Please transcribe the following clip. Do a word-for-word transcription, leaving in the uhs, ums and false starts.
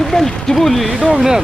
Belt പോലും ഈ ഡോഗിന്.